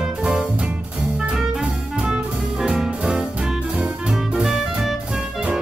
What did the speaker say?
(no speech)